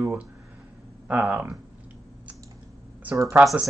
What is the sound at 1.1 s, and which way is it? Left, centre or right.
Speech, centre.